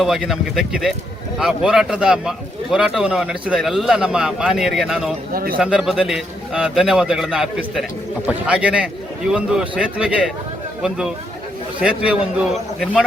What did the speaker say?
ನಮಗೆ ದಕ್ಕಿದೆ. ಆ ಹೋರಾಟವನ್ನು ನಡೆಸಿದ ಎಲ್ಲ ನಮ್ಮ ಮಹನೀಯರಿಗೆ ನಾನು ಈ ಸಂದರ್ಭದಲ್ಲಿ ಧನ್ಯವಾದಗಳನ್ನು ಅರ್ಪಿಸ್ತೇನೆ. ಹಾಗೇನೆ ಈ ಒಂದು ಸೇತುವೆ ಒಂದು ನಿರ್ಮಾಣ.